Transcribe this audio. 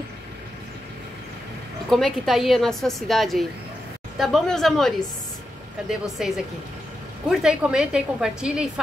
E como é que tá aí na sua cidade aí? Tá bom, meus amores? Cadê vocês aqui? Curta aí, comenta aí, compartilha e